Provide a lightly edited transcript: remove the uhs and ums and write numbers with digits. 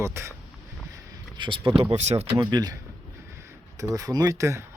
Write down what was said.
Якщо сподобався автомобіль, телефонуйте.